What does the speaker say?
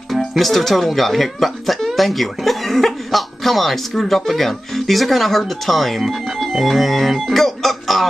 Mr. Turtle Guy. Hey, but thank you. Oh, come on, I screwed it up again. These are kind of hard to time. And go up!